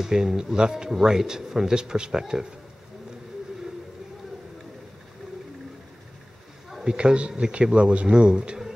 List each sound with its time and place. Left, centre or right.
0.0 s speech: centre
6.7 s a man's voice: centre